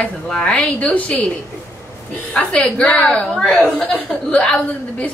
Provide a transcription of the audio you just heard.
License. Like, I ain't do shit. I said, girl. Nah, for real. Look, I was looking at the bitch.